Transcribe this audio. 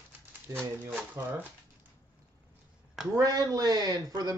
Daniel Carr. Granlund for the